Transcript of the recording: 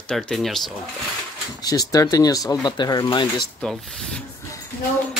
13 years old. She's 13 years old, but her mind is 12. No.